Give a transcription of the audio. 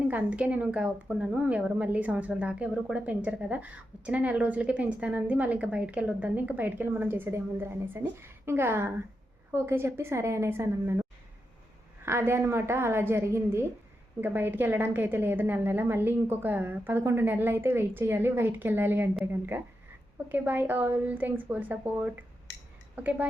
ఇంకా అందుకే నేను ఇంకా ఒప్పుకున్నాను. ఎవరు మళ్ళీ సంవత్సరం దాకా ఎవరు కూడా పెంచరు కదా, వచ్చిన నెల రోజులకే పెంచుతానంది, మళ్ళీ ఇంకా బయటికి వెళ్ళొద్దంది, ఇంకా బయటికి వెళ్ళి మనం చేసేది ఏముంది అనేసి అని ఇంకా ఓకే చెప్పి సరే అనేసి అని అన్నాను. అదే అనమాట అలా జరిగింది. ఇంకా బయటికి వెళ్ళడానికి అయితే లేదు నెల నెల, మళ్ళీ ఇంకొక 11 నెలలు అయితే వెయిట్ చేయాలి బయటికి వెళ్ళాలి అంటే కనుక. Okay bye all, thanks for support. Okay bye.